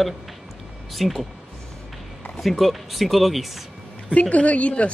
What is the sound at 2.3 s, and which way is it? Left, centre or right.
Speech, centre.